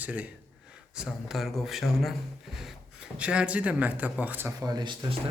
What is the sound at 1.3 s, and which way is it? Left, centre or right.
Speech, centre.